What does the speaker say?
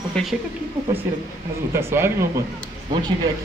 Chega aqui, meu parceiro. Azul, tá suave, meu mano? Bom te ver aqui.